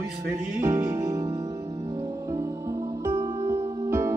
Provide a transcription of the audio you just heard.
Feliz.